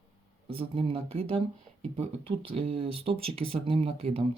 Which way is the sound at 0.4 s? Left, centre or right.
Right.